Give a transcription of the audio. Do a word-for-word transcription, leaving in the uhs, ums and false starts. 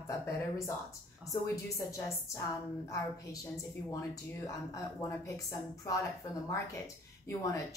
A better result. So we do suggest um, our patients, if you want to do um, uh, want to pick some product from the market, you want to.